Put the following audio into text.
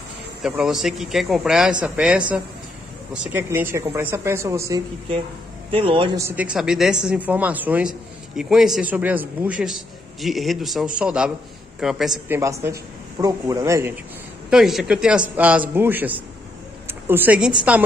Então, para você que quer comprar essa peça, você que é cliente que quer comprar essa peça, você que quer ter loja, você tem que saber dessas informações e conhecer sobre as buchas de redução soldável, que é uma peça que tem bastante procura, né, gente? Então, gente, aqui eu tenho as buchas, os seguintes tamanhos.